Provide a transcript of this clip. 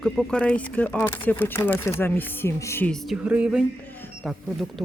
По-корейськи акція почалася замість 7-6 гривень. Так, продуктові.